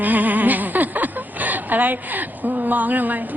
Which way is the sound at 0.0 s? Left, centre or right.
Right.